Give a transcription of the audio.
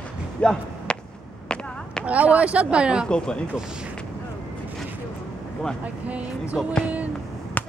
Ja. Ja, hij staat bijna. Inkoppen, inkoppen. Kom maar. I came to Inkoppen. Win.